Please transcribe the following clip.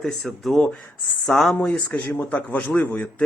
До самої, скажімо так, важливої.